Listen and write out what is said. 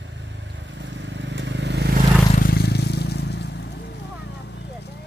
Hoàng làm gì ở đây?